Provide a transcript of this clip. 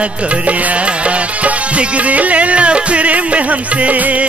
गोरिया, डिग्री लेला फिर में हमसे।